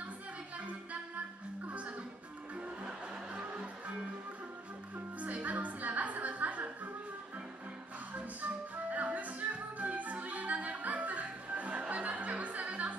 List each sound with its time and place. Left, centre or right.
3.3 s music: right
5.2 s music: right
8.4 s music: right